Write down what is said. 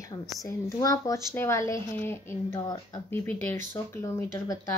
हम सेंधुआ पहुंचने वाले हैं। इंदौर अभी भी 150 किलोमीटर बता।